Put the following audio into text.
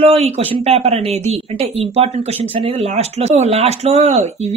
ఈ question paper అనేది అంటే ఇంపార్టెంట్ క్వశ్చన్స్ అనేది లాస్ట్ లో ఇవి.